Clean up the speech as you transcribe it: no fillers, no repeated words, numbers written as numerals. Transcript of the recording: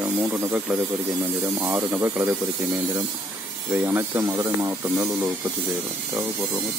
3 நபர் களரி பறிக்கும் இயந்திரம், 6 நபர் களரி பறிக்கும் இயந்திரம். இவை அனைத்தும் மதுரை மாவட்டம் மேலூரில் உற்பத்தி செய்கிறோம். தேவைப்படுறவங்க.